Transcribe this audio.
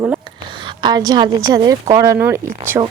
আর যাদের যাদের করানোর ইচ্ছুক।